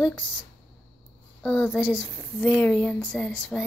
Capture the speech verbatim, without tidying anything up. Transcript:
Looks, oh, that is very unsatisfying.